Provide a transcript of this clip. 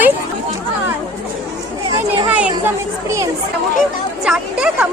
Neha, exam experience মোটামুটি চারটে।